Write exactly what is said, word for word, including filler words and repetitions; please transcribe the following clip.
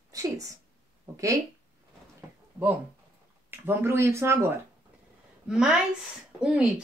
X, ok? Bom, vamos para o y agora. Mais um y.